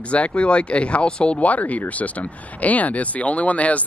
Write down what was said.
Exactly like a household water heater system. And it's the only one that has